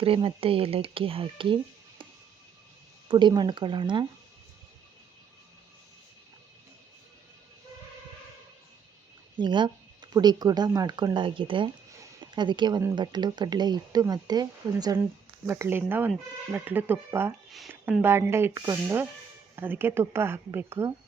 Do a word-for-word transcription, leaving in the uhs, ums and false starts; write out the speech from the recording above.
ಸಕ್ಕರೆ ಮತ್ತು ಏಲಕ್ಕಿ ಹಾಕಿ ಪುಡಿ ಮಾಡ್ಕೊಳ್ಳೋಣ. ಈಗ ಪುಡಿ ಕೂಡ ಮಾಡ್ಕೊಂಡಾಗಿದೆ. ಅದಕ್ಕೆ ಒಂದು ಬಟ್ಲು ಕಡಲೆ ಹಿಟ್ಟು ಮತ್ತು ಒಂದು ಸಣ್ಣ ಬಟ್ಲಿಂದ ಒಂದು ಬಟ್ಲು ತುಪ್ಪ, ಒಂದು ಬಾಣಲೆ ಇಟ್ಕೊಂಡು ಅದಕ್ಕೆ ತುಪ್ಪ ಹಾಕಬೇಕು.